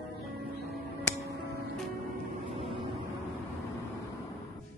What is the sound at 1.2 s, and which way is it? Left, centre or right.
Music, right.